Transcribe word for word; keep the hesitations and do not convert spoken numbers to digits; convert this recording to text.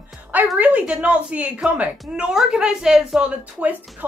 I really did not see it coming, nor can I say I saw the twist coming.